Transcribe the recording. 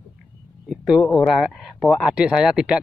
Itu orang adik saya tidak.